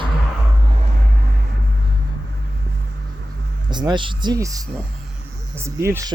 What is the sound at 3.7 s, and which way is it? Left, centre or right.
Speech, centre.